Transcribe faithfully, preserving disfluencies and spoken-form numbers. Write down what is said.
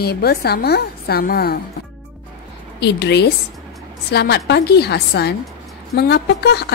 Bersama-sama. Idris, selamat pagi Hasan. Mengapakah